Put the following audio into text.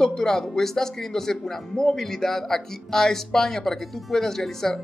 Doctorado o estás queriendo hacer una movilidad aquí a España para que tú puedas realizar